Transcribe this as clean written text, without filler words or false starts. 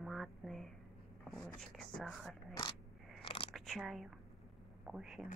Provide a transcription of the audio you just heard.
Ароматные булочки сахарные к чаю, кофе.